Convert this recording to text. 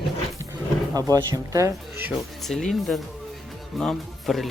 А бачимо те, що в циліндр нам прилітає.